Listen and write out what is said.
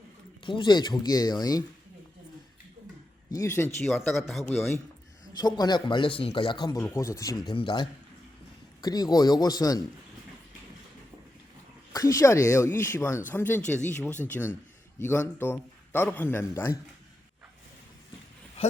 부세 조기예요. 20cm 왔다 갔다 하고요. 소금 해갖고 말렸으니까 약한 불로 구워서 드시면 됩니다. 그리고 요것은 큰 씨알이에요. 23cm에서 25cm는 이건 또 따로 판매합니다.